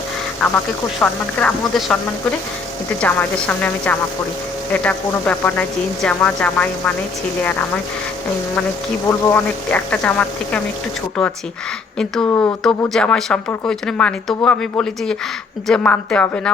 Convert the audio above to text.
আমাকে খুব সম্মান করে, আমি ওদের সম্মান করি, কিন্তু জামাইদের সামনে আমি জামা পরি, এটা কোনো ব্যাপার নয়। জিন্স জামা, জামাই মানে ছেলে। আর আমার মানে কি বলবো, অনেক একটা জামার থেকে আমি একটু ছোটো আছি, কিন্তু তবু জামাই সম্পর্ক ওই জন্য মানি। তবু আমি বলি যে মানতে হবে না।